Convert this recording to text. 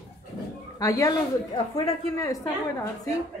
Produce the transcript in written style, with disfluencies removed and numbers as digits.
Allá los afuera, ¿quién está afuera? ¿Sí?